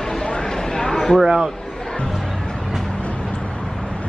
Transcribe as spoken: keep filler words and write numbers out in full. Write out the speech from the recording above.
We're out.